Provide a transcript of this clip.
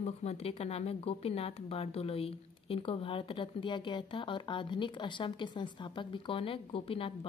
मुख्यमंत्री का नाम है गोपीनाथ बारदोलोई। इनको भारत रत्न दिया गया था। और आधुनिक असम के संस्थापक भी कौन है? गोपीनाथ।